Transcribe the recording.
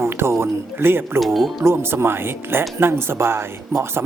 โทน เรียบหรู ร่วมสมัย และนั่งสบาย เหมาะสำ